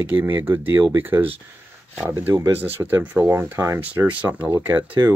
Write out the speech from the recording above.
They gave me a good deal because I've been doing business with them for a long time, so there's something to look at too.